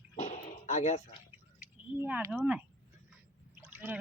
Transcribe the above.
আগে আছে। কি আগেও নাই।